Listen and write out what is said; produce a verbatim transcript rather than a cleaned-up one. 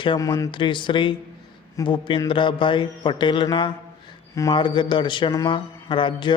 મુખ્યમંત્રી શ્રી ભૂપેન્દ્રભાઈ પટેલના માર્ગદર્શનમાં રાજ્ય.